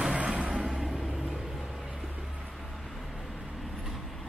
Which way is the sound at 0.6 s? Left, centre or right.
Centre.